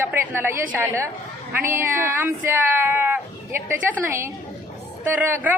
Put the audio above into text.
प्रयत्नाला यश आलं आणि आमच्या एकट्याच्याच नाही तर ग्राम.